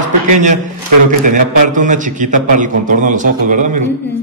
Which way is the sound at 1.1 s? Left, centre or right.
Right.